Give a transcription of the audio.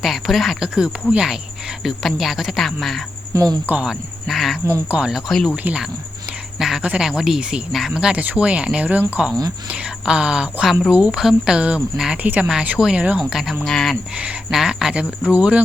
แต่พฤหัสก็คือผู้ใหญ่หรือปัญญาก็จะตามมางงก่อนนะคะงงก่อนแล้วค่อยรู้ทีหลัง นะคะก็แสดงว่าดีสินะมันก็อาจจะช่วยในเรื่องของ ความรู้เพิ่มเติมนะที่จะมาช่วยในเรื่องของการทำงานนะอาจจะรู้เรื่อง